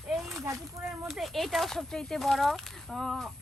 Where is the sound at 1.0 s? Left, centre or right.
Centre.